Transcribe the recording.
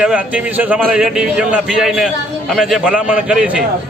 હવે અતિ વિશેષ અમારા એ ડિવિઝનના પીઆઈને અમે જે ભલામણ કરી છે.